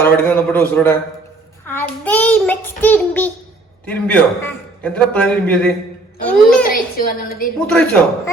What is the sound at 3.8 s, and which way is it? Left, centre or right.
A child's voice, centre.